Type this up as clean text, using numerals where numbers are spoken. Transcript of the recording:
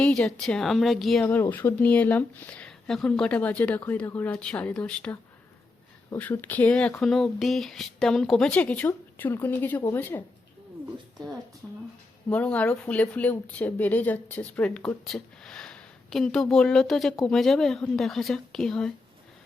এই যাচ্ছে। আমরা গিয়ে আবার ওষুধ নিয়ে এলাম। এখন কটা বাজে দেখো, এই দেখো রাত 10:30। ওষুধ খেয়ে এখনও অবধি তেমন কমেছে কিছু? চুলকুনি কিছু কমেছে? বুঝতে পারছি না। বরং আরও ফুলে ফুলে উঠছে, বেড়ে যাচ্ছে, স্প্রেড করছে। কিন্তু বললো তো যে কমে যাবে, এখন দেখা যাক কি হয়।